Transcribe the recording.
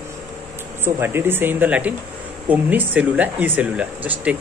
So what did he say in the Latin? Omnis cellula e cellula. Just take.